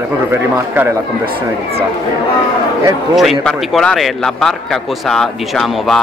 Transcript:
Proprio per rimarcare la conversione di Zaccheo. E poi, cioè, in particolare la barca cosa, diciamo, va